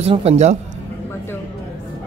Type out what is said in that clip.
From Punjab. Butter.